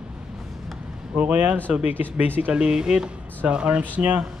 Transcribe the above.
Okay yan, so basically it sa arms niya.